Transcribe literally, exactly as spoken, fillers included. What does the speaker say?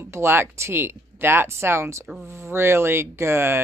Black tea. That sounds really good.